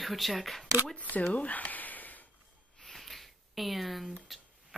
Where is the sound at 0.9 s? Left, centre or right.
Left.